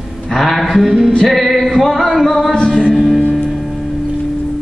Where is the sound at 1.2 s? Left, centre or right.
Centre.